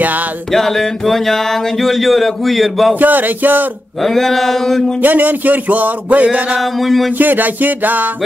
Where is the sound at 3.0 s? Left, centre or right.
Right.